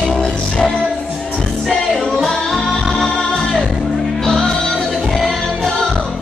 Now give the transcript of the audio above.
The chance to stay alive. Under the candle.